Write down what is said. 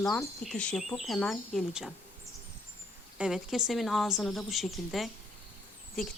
Dikiş yapıp hemen geleceğim. Evet, kesemin ağzını da bu şekilde diktim.